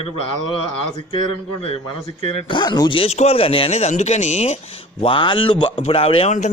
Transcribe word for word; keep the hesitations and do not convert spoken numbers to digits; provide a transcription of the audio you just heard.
ఇప్పుడు వాళ్ళు వాళ్ళు సిక్ అయ్యారు అనుకోండి, మనం సిక్ అయినట్టు. కా- నువ్వు చేసుకోవాలి కానీ అనేది. అందుకని వాళ్ళు బ- ఇప్పుడు ఆవిడ ఏమంటుంది?